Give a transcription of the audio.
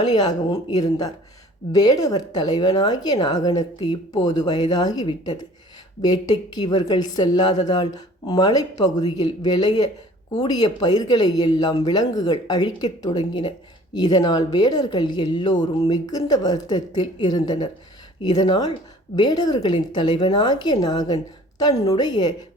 இருந்தார். வேடவர் தலைவனாகிய நாகனுக்கு இப்போது வயதாகிவிட்டது. வேட்டைக்கு இவர்கள் செல்லாததால் மலைப்பகுதியில் விளைய கூடிய பயிர்களை எல்லாம் விலங்குகள் அழிக்கத் தொடங்கின. இதனால் வேடர்கள் எல்லோரும் மிகுந்த வருத்தத்தில் இருந்தனர். இதனால் வேடவர்களின் தலைவனாகிய நாகன் தன்னுடைய